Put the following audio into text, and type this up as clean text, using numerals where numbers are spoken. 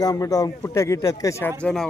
पुट्ट्या गिट्ट्यात कशात जनावर.